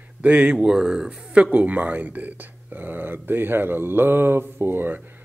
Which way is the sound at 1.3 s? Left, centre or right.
Right.